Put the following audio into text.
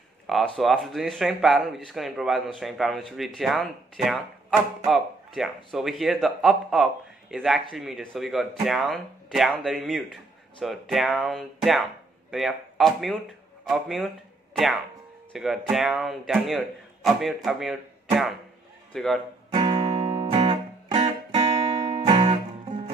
So after doing the string pattern, we're just going to improvise on the string pattern, which will be down, down, up, up, down. So over here, the up, up is actually muted. So we got down, down, then we mute. So down, down. Then you have up, mute, up, mute, down. So you got down, down, mute, up, mute, up, mute, down. So you got.